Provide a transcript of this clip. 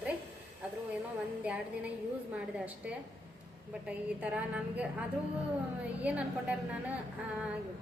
ಆದರೂ ಏನೋ ಒಂದು 2 ದಿನ ಯೂಸ್ ಮಾಡಿದೆ ಅಷ್ಟೇ. ಬಟ್ ಈ ಥರ ನನಗೆ ಆದರೂ ಏನು ಅಂದ್ಕೊಂಡೆ ನಾನು.